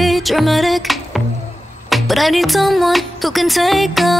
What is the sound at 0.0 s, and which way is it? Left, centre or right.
Music, centre.